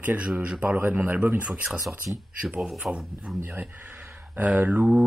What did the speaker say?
Je parlerai de mon album une fois qu'il sera sorti. Je sais pas, enfin vous me direz. Lou.